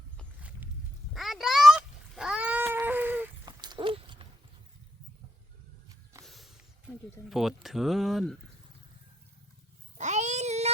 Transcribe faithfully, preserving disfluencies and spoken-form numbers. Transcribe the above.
มาด้วย มันอยู่ตรงไหน ปวดเถิน ไอ้